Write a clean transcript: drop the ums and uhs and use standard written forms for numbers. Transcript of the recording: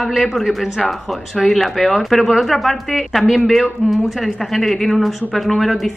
Porque pensaba, joder, soy la peor. Pero por otra parte, también veo mucha de esta gente que tiene unos super números.